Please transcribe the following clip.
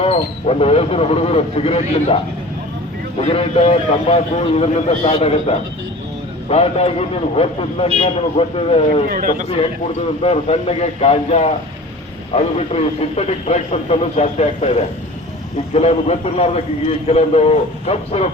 ಒಂದು ವಯಸ್ಸಿನ ಹುಡುಗರು ಸಿಗರೇಟ್ಲಿಂದ, ಸಿಗರೇಟ್, ತಂಬಾಕು ಇದರಿಂದ ಸ್ಟಾರ್ಟ್ ಆಗುತ್ತೆ. ಸ್ಟಾರ್ಟ್ ಆಗಿ ನಿಮ್ಗೆ ಗೊತ್ತಿದ್ದಂಗೆ, ನಿಮ್ಗೆ ಗೊತ್ತಿದೆ ಕಂಪ್ನಿ ಹೆಂಗ್ ಕೊಡ್ತದೆ ಅಂತ. ಸಣ್ಣಗೆ ಗಾಂಜಾ, ಅದು ಬಿಟ್ಟರೆ ಈ ಸಿಂಥೆಟಿಕ್ ಡ್ರಗ್ಸ್ ಅಂತಾನು ಜಾಸ್ತಿ ಆಗ್ತಾ ಇದೆ. ಈ ಕೆಲವೊಂದು ಗೊತ್ತಿರ್ಲಾರ್ದಕ್ಕೆ ಈ ಕೆಲವೊಂದು ಕಫ್ ಸಿರಪ್.